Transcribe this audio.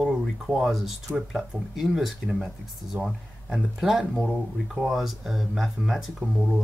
Requires a Stewart platform inverse kinematics design, and the plant model requires a mathematical model.